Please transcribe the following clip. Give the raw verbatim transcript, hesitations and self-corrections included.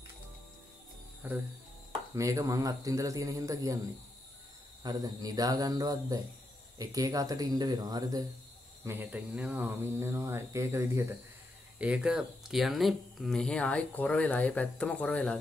හරිද? මේක මං අත්විඳලා තියෙන හින්දා කියන්නේ. හරිද? නිදා ගන්නවත් බෑ. එක එක අතට ඉන්න වෙනවා. හරිද? මෙහෙට ඉන්න වෙනවා, ඔහොම ඉන්න වෙනවා, එක එක විදිහට. ඒක කියන්නේ මෙහෙ ආයි කොර වෙලා, ඒ පැත්තම කොර වෙලා.